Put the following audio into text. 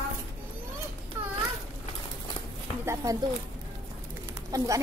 Kita bantu. Kan bukannya.